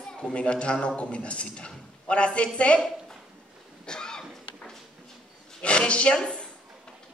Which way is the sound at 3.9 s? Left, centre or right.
Centre.